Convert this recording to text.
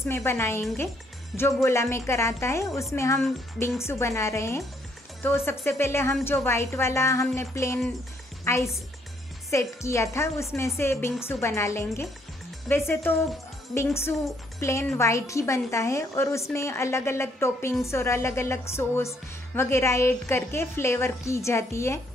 में बनाएंगे। जो गोला मेकर आता है उसमें हम बिंगसू बना रहे हैं। तो सबसे पहले हम जो वाइट वाला हमने plane ice set किया था उसमें से बिंगसू बना लेंगे। वैसे तो बिंगसू प्लेन वाइट ही बनता है और उसमें अलग अलग टॉपिंग्स और अलग अलग सॉस वगैरह ऐड करके फ्लेवर की जाती है।